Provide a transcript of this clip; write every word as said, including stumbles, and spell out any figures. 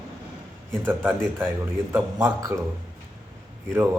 ಇಂಥ ತಂದೆ ತಾಯಿಗಳು, ಇಂಥ ಮಕ್ಕಳು ಇರೋ.